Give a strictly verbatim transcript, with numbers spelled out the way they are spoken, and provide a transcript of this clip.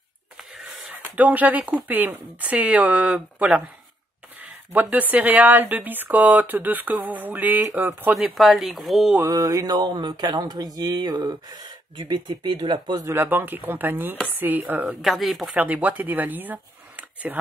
Donc j'avais coupé, c'est, euh, voilà, boîte de céréales, de biscottes, de ce que vous voulez. Euh, prenez pas les gros, euh, énormes calendriers euh, du B T P, de la Poste, de la banque et compagnie. C'est, euh, gardez-les pour faire des boîtes et des valises. C'est vraiment